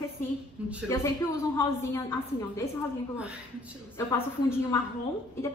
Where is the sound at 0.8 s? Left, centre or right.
Centre.